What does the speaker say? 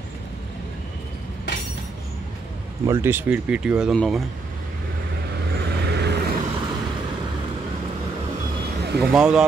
Multi speed PTO है दोनों में। घुमावदार।